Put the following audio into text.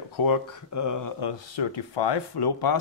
Korg 35 low pass.